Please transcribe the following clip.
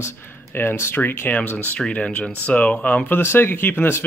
and street cams and street engines. So for the sake of keeping this